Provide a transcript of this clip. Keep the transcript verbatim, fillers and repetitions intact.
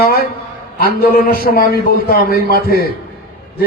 নয়, আন্দোলনের সময় আমি বলতাম এই মাঠে।